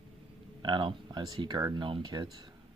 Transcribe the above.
I don't know, I see garden gnome kits.